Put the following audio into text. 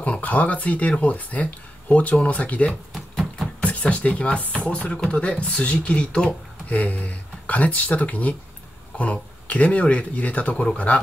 この皮がついている方ですね、包丁の先で突き刺していきます。こうすることで筋切りと、加熱した時にこの切れ目を入れたところから。